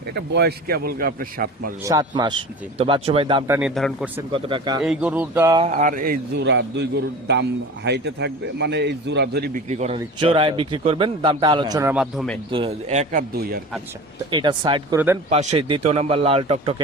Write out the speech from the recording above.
এটা বয়স কেবল আপনার 7 মাস বয়স। 7 মাস। জি। তো বাচ্চু ভাই, দামটা নির্ধারণ করছেন কত টাকা? এই গরুটা আর এই জোড়া দুই গরুর দাম হাইটে থাকবে, মানে এই জোড়া ধরে বিক্রি করার ইচ্ছা। জোড়ায় বিক্রি করবেন, দামটা আলোচনার মাধ্যমে। 1 আর 2 আর কি। আচ্ছা, তো এটা সাইড করে দেন। পাশে দ্বিতীয় নাম্বার লাল টকটকে।